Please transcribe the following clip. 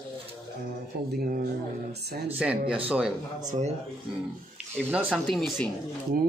Holding sand. Sand, yeah, soil. Soil. If not, something missing.